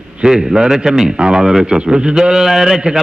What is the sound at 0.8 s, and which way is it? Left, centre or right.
Speech, centre.